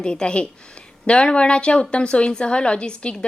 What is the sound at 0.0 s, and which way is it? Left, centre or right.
A woman's voice, left.